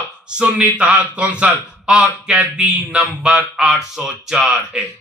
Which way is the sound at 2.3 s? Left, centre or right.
Centre.